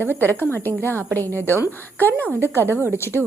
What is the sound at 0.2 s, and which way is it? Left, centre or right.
A woman's voice, left.